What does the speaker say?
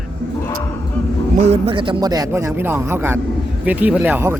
มื้ออื่นมันก็จั่งบ่แดดบ่หยังพี่น้อง เฮาก็เวทีเพิ่นแล้ว เฮาก็